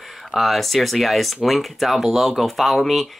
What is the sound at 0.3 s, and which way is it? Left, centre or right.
Speech, centre.